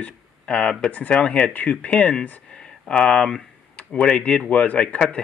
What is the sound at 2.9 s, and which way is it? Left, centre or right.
Speech, centre.